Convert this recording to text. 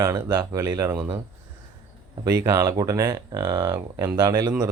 ഇതാ വെളിയിലിറങ്ങുന്നത്. അപ്പോൾ ഈ കാളക്കൂട്ടനെ എന്താണേലും.